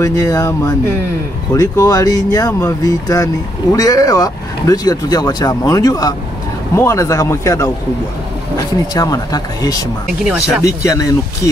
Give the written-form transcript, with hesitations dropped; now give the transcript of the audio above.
Wenye amani kuliko walinyama vitani. Ulielewa? Ndio hicho kinatokea kwa Chama. Unajua Mo anaweza kamwekea dau kubwa, lakini Chama anataka heshima. Wengine wachafu. Shabiki anainukia.